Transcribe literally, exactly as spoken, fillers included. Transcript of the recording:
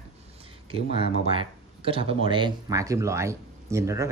Kiểu mà màu bạc kết hợp với màu đen, mạ kim loại, nhìn nó rất.